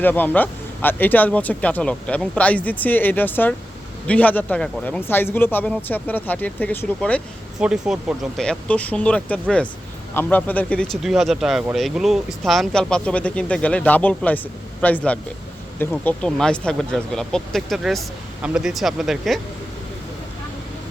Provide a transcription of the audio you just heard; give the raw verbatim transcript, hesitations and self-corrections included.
যাবো আমরা। আর এটা আসবে হচ্ছে ক্যাটালগটা, এবং প্রাইস দিচ্ছি এই ড্রেসটার দুই হাজার টাকা করে, এবং সাইজগুলো পাবেন হচ্ছে আপনারা থার্টি এইট থেকে শুরু করে ফোর্টি ফোর পর্যন্ত। এত সুন্দর একটা ড্রেস আমরা আপনাদেরকে দিচ্ছি দুই হাজার টাকা করে। এগুলো স্থানকাল পাত্রভেদে কিনতে গেলে double price price লাগবে। দেখুন কত নাইস থাকবে ড্রেসগুলো। প্রত্যেকটা ড্রেস আমরা দিচ্ছি আপনাদেরকে।